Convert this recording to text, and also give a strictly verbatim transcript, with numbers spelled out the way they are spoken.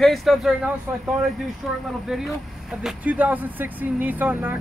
Pay stubs right now, so I thought I'd do a short little video of the two thousand sixteen Nissan Maxima.